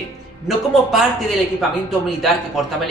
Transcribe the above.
No como parte del equipamiento militar que portaba el